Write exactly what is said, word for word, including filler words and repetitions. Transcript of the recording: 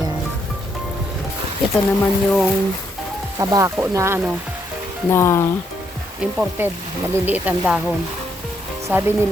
Ito naman yung tabako na ano, na imported, maliliit ang dahon. Sabi nila.